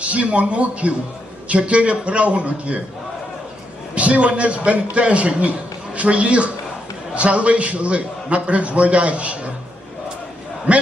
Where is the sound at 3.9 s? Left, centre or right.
Right.